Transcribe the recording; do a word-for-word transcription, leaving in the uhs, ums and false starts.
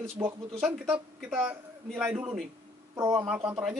Sebuah keputusan kita kita nilai dulu nih pro sama kontranya.